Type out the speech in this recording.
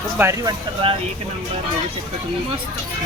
खूप भारी वाटतं राव, एक नंबर. बघू शकता तुम्ही. मस्त.